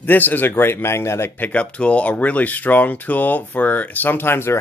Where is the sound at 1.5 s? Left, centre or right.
Centre.